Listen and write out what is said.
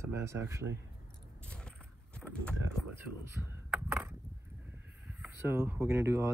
A mess actually. Move that on my tools. So we're gonna do all